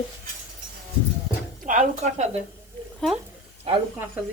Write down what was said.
আলু কাঁচা দে। হ্যাঁ, আলু কাঁচা।